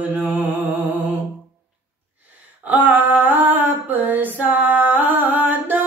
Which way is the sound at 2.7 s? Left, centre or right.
Right.